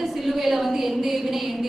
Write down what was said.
சிலுவையில வந்து எந்த ஈவினை எந்த.